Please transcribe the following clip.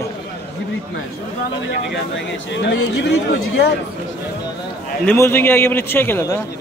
Gibridman. Nimaga gibrid bu, jigar? Limuzinga gibrid shekilli-da.